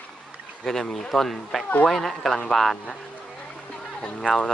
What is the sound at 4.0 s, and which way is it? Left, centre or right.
Speech, left.